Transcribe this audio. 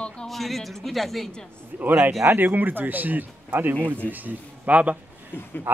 Shiri dziri kuita sei? Alright, handei kumuridzi weshiri. Handei kumuridzi weshiri. Baba.